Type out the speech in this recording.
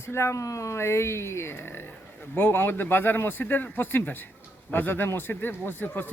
ছিলাম এই বউ আমাদের বাজার মসজিদের পশ্চিম পাশে, বাজারের মসজিদের পশ্চিম।